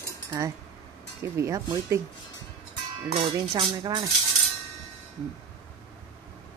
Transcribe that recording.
Đây, cái vỉ hấp mới tinh. Lồi bên trong đây các bác này.